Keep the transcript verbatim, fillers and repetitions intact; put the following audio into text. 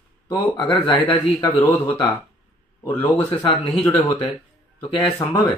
तो अगर जाहिदा जी का विरोध होता और लोग उसके साथ नहीं जुड़े होते तो क्या यह संभव है?